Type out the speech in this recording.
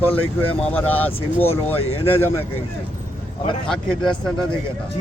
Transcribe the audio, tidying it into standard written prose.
લખ્યું એમ અમારા આ સિમ્બોલ હોય એને જ અમે કહીએ છીએ. અમે ખાખી ડ્રેસને નથી કહેતા.